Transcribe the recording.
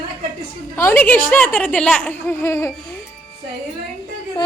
ಅವನಿಗೆ ಇಷ್ಟ ಆ ಥರದ್ದೆಲ್ಲ. ಸೈಲೆಂಟ್.